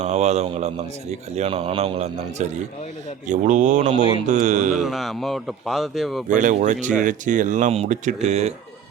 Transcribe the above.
ஆகாதவங்களாக இருந்தாலும் சரி, கல்யாணம் ஆனவங்களாக இருந்தாலும் சரி, எவ்வளவோ நம்ம வந்து அம்மாவோட பாதத்தையே வேலை உழைச்சி இழைச்சி எல்லாம் முடிச்சுட்டு.